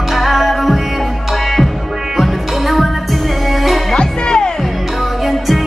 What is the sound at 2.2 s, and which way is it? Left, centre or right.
Music, centre.